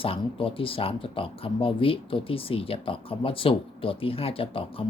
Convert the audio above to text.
สัง ตัวที่ 3 จะต่อคำว่าวิ ตัวที่ 4 จะต่อคำว่าสุ ตัวที่ 5 จะต่อคำ